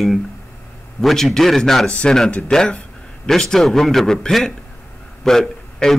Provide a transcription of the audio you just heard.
What you did is not a sin unto death. There's still room to repent. But hey,